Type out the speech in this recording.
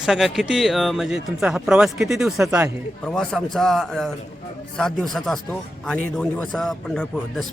सांगा किती म्हणजे तुमचा हा प्रवास किती दिवसाचा आहे? प्रवास आमचा 7 दिवसाचा असतो आणि 2 दिवस पंढरपूर.